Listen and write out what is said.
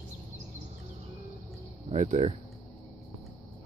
Right there.